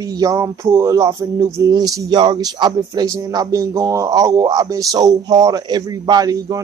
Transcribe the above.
I'm pull off a new Balenciaga. I've been flexing, I've been going all, I've been so hard, everybody gonna.